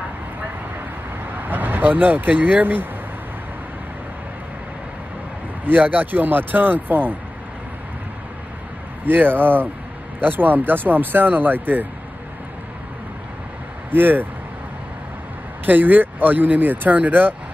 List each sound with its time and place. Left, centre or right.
1.3 s speech: right
5.7 s speech: right
9.0 s speech: right
13.8 s speech: right
15.6 s speech: right